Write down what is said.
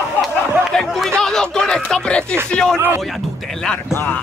¡Ten cuidado con esta precisión! Voy a tutelar a